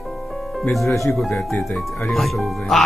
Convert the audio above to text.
珍しいことやっていただいてありがとうございます。